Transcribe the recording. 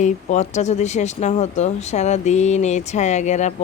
এই পথটা যদি শেষ না হতো, সারাদিন এই ছায়া ঘেরা।